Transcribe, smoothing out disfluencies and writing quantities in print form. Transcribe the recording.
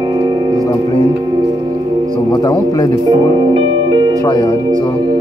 This is what I'm playing. So, but I won't play the full triad. So.